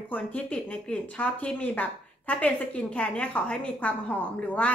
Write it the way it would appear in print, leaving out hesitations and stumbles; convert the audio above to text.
คนที่ติดในกลิ่นชอบที่มีแบบถ้าเป็นสกินแคร์เนี่ยขอให้มีความหอมหรือว่า